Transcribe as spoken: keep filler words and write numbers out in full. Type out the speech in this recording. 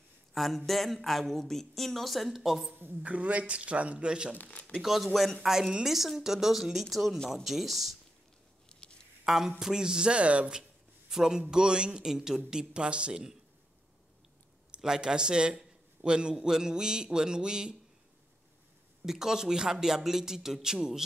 And then I will be innocent of great transgression. Because when I listen to those little nudges, I'm preserved from going into deeper sin. Like I said, when, when we, when we, because we have the ability to choose,